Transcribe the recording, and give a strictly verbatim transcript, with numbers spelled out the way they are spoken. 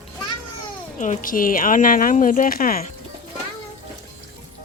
ล้างมือ โอเค เอานาล้างมือด้วยค่ะ ล้างมือ